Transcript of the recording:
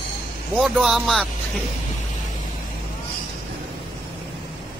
Bodoh amat.